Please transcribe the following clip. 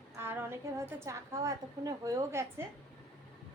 আর অনেকের হয়তো চা খাওয়া এতক্ষণে হয়েও গেছে।